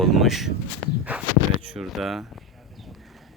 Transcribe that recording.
Olmuş. Evet, şurada.